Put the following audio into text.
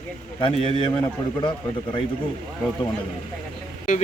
కానీ ఏది ఏమైనప్పటికీ కూడా ప్రతి ఒక్క రైతుకు ప్రభుత్వం అండగా.